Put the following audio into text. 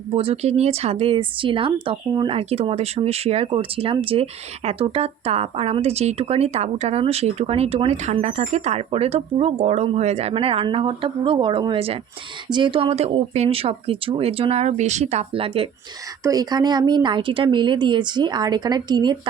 বোজোকে নিয়ে ছাদে এসেছিলাম, তখন আর কি তোমাদের সঙ্গে শেয়ার করছিলাম যে এতটা তাপ, আর আমাদের যেইটুকানি তাঁবু টানানো সেইটুকানি একটুখানি ঠান্ডা থাকে, তারপরে তো পুরো গরম হয়ে যায়, মানে রান্নাঘরটা পুরো গরম হয়ে যায়। যেহেতু আমাদের ওপেন সব কিছু, এর জন্য আরও বেশি তাপ লাগে। তো এখানে আমি নাইটিটা মেলে দিয়েছি, আর এখানে টিনের।